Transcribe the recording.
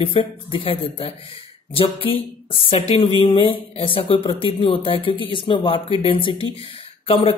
Defect दिखाई देता है, जबकि सेटिन वीविंग में ऐसा कोई प्रतीत नहीं होता है, क्योंकि इसमें वार्प की डेंसिटी कम।